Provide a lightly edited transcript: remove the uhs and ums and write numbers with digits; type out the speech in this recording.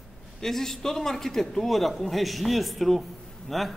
Existe toda uma arquitetura com registro, né?